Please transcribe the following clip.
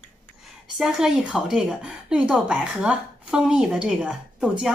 先喝一口这个绿豆百合蜂蜜的这个豆浆。